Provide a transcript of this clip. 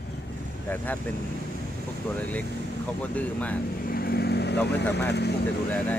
แต่ถ้าเป็นพวกตัวเล็กๆเขาก็ดื้อมาก เราไม่สามารถที่จะดูแลได้